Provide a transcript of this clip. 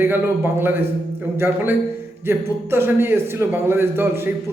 গেল বাংলাদেশ, এবং যার ফলে যে প্রত্যাশা নিয়ে এসেছিল বাংলাদেশ দল, সেই।